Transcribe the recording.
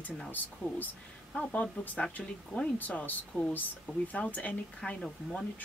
In our schools? How about books that actually go into our schools without any kind of monetary